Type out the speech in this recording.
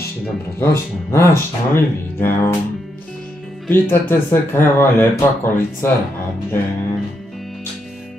Dobrodošli na naš novi video. Pitate se kaj ova lijepa kolica rade.